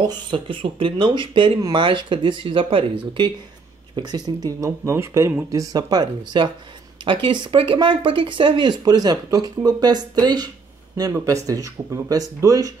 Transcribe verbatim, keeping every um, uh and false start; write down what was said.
Nossa, que surpresa. Não espere mágica desses aparelhos, ok? Espero que vocês tenham entendido. Não, não espere muito desses aparelhos, certo? Aqui, para que, mas para que que serve isso? Por exemplo, tô aqui com meu P S três, né? Meu P S três, desculpa, meu P S dois.